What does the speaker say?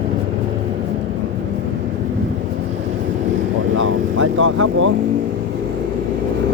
คนเราไปต่อครับผม